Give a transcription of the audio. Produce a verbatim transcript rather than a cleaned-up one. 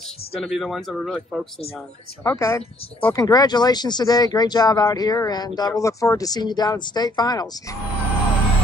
Going to be the ones that we're really focusing on. So. Okay. Well, congratulations today. Great job out here, and uh, we'll look forward to seeing you down at the state finals.